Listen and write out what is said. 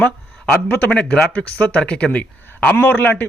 అద్భుతమైన గ్రాఫిక్స్తో తెరకెక్కింది. అమ్మోరు లాంటి.